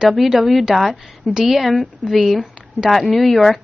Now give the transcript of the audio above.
www.dmv.newyork.